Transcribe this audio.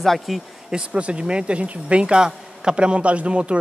Aqui esse procedimento e a gente vem com a pré-montagem do motor.